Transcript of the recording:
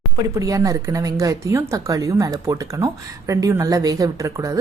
பொடி பொடியாக நறுக்குன வெங்காயத்தையும் தக்காளியும் மேலே போட்டுக்கணும். ரெண்டையும் நல்லா வேக விட்டுறக்கூடாது.